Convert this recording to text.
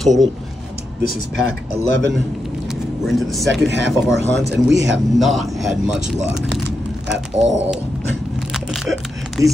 Total. This is pack 11. We're into the second half of our hunt, and we have not had much luck at all. These